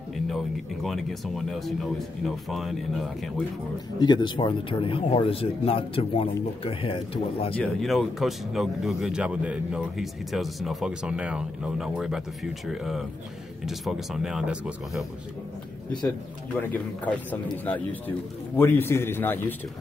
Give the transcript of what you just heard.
And going against someone else, is fun, and I can't wait for it. You get this far in the tourney, how hard is it not to want to look ahead to what lies ahead? Yeah, coach, do a good job of that. He tells us, focus on now, not worry about the future, and just focus on now, and that's what's going to help us. You said you want to give him Carson something he's not used to. What do you see that he's not used to?